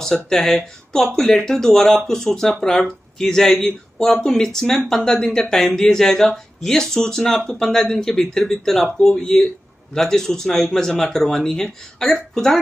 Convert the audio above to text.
सकता है, तो आपको लेटर द्वारा आपको सूचना प्राप्त की जाएगी और आपको मैक्सिमम 15 दिन का टाइम दिया जाएगा। ये सूचना आपको 15 दिन के भीतर भीतर आपको ये राज्य सूचना आयोग में जमा करवानी है। अगर खुदा।